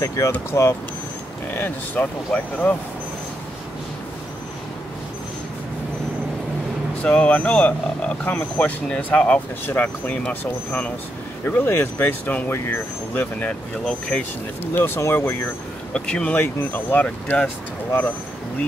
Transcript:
Take your other cloth and just start to wipe it off. So I know a common question is, how often should I clean my solar panels? It really is based on where you're living at, your location. If you live somewhere where you're accumulating a lot of dust, a lot of leaves,